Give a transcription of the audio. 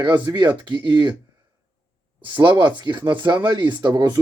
Разведки и словацких националистов.